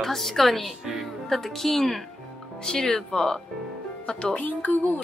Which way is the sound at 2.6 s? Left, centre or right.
Centre.